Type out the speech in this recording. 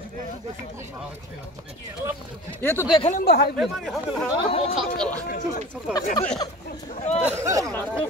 ये तो देखने में हाइब्रिड।